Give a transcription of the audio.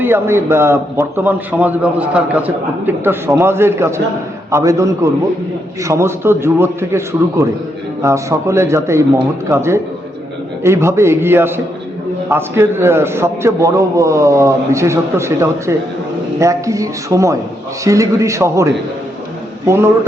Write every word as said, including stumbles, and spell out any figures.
আমি আহ, বর্তমান সমাজ ব্যবস্থার কাছে, প্রত্যেকটা সমাজের কাছে আবেদন করব, সমস্ত যুবক থেকে শুরু করে আহ, সকলে যাতে এই মহৎ কাজে এইভাবে এগিয়ে আসে। আজকের আহ, সবচেয়ে বড় আহ, বিশেষত্ব সেটা হচ্ছে একই সময় শিলিগুড়ি শহরে পনেরোটা।